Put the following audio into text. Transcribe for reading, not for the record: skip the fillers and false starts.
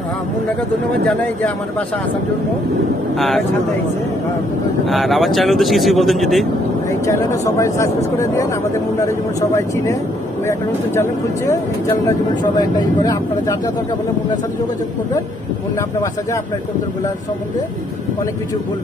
মুন্নাকে ধন্যবাদ জানাই যে আমার বাসা আসার জন্য। আর আমার চ্যানেল উদ্দেশ্যে কিছু বলতেন যদি। এই চ্যানেলটা সবাই সাবস্ক্রাইব করে দিন। আমাদের মুন্নারে যেমন সবাই চিনে, ওই একটা নতুন চ্যানেল খুলছে, এই চ্যানেলটা যেমন সবাই একটা ই করে। আপনারা যার যা দরকার বলে মুন্নার সাথে যোগাযোগ করবেন, মুন্না আপনার বাসা যায় আপনার কবুতরগুলোর সম্বন্ধে অনেক কিছু বলবে।